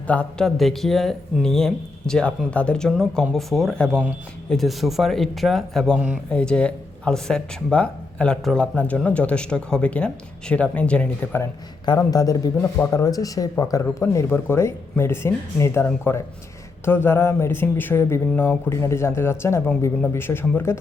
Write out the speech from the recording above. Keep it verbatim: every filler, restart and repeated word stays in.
দাঁতটা দেখিয়ে নিয়ে যে আপনার তাদের জন্য কম্বো ফোর এবং এই যে সুপার ইট্রা এবং এই যে আলসেট বা অ্যালাট্রল আপনার জন্য যথেষ্ট হবে কিনা সেটা আপনি জেনে নিতে পারেন। কারণ তাদের বিভিন্ন প্রকার রয়েছে, সেই প্রকারের উপর নির্ভর করেই মেডিসিন নির্ধারণ করে। তো যারা মেডিসিন বিষয়ে বিভিন্ন খুঁটিনাটি জানতে চাচ্ছেন এবং বিভিন্ন বিষয় সম্পর্কে।